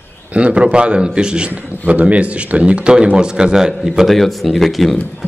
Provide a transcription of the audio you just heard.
Ну, Прабхупада, он пишет в одном месте, что никто не может сказать, не поддается никаким.